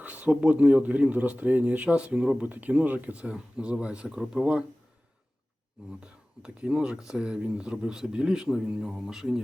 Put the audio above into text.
Свободний від гриндеростроєння час він робить такі ножики, це називається кропива. От. Такий ножик, це він зробив собі лично, він у нього в машині.